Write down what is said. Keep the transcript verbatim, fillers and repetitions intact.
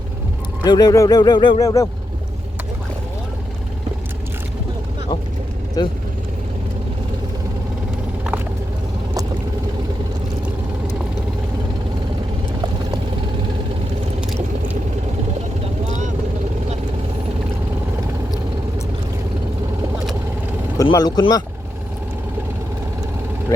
เร็วเร็วเร็วเร็วเร็วเร็วเร็วเร็ว เอา ซื้อ ขึ้นมาลุกขึ้นมา